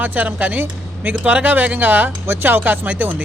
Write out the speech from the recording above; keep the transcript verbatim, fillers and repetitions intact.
సమాచారం కానీ మీకు త్వరగా వేగంగా వచ్చే అవకాశం అయితే ఉంది.